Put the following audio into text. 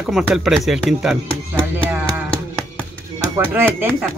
¿Cómo está el precio del quintal? Sale a 4.70.